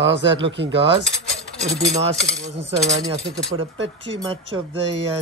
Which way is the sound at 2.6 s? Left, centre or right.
Centre.